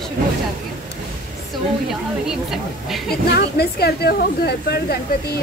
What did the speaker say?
शुरू हो जाती है। सो या वेरी एक्साइटेड। कितना आप मिस करते हो घर पर गणपति?